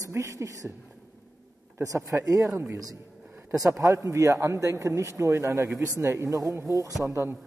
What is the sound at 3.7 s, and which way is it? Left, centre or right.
A man's voice, right.